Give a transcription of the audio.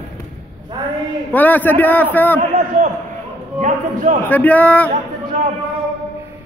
Voilà, c'est bien, ferme. Garde la jambe. Garde cette jambe. C'est bien. Garde cette jambe.